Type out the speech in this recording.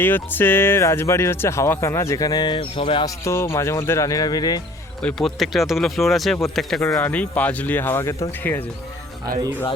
এই হচ্ছে রাজবাড়ির হচ্ছে হাওয়াখানা, যেখানে সবাই আসতো মাঝে মধ্যে রানীরা বেরিয়ে। ওই প্রত্যেকটা যতগুলো ফ্লোর আছে প্রত্যেকটা করে রানী পা ঝুলিয়ে হাওয়া খেত, ঠিক আছে। আর এই